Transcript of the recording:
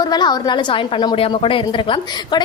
ஒருவேளை அவரால் ஜாயின் பண்ண முடியாமல் கூட இருந்திருக்கலாம்.